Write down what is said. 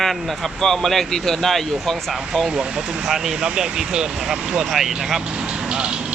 านนะครับ ก็เอามาแลกตีเทิร์นได้อยู่คลอง3คลองหลวงปทุมธานีรับแลกตีเทิร์นนะครับ ทั่วไทยนะครับ